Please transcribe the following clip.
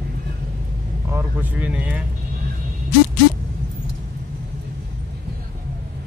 और कुछ भी नहीं है।